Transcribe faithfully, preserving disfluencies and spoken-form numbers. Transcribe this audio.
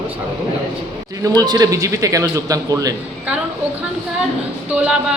স্বাগত জানাচ্ছি। তৃণমূল ছেড়ে বিজেপিতে কেন যোগদান করলেন? কারণ ওখানকার তোলা বা।